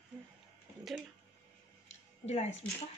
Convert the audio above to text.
ديلا. ديلا اسمي صح؟